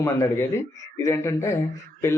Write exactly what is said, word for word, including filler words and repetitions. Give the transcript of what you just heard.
మంది అడిగేది. ఇదేంటంటే పెళ్ళి.